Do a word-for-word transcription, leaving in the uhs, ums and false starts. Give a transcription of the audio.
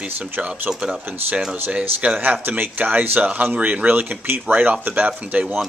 Some jobs open up in San Jose. It's going to have to make guys uh, hungry and really compete right off the bat from day one.